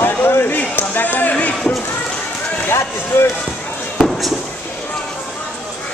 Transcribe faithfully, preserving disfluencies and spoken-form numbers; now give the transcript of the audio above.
Back underneath. Come back underneath, Lou. Got this, Louis.